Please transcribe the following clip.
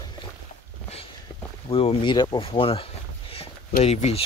We will meet up with one of Lady V's